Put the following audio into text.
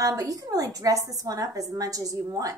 But you can really dress this one up as much as you want.